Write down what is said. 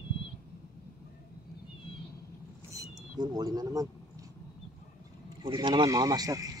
Yun, huli na naman. Huli na naman mga master.